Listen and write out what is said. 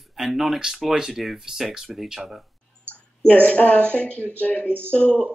and non-exploitative sex with each other? Yes, thank you, Jeremy. So